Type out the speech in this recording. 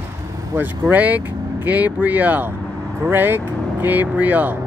Was Greg Gabriel. Greg Gabriel.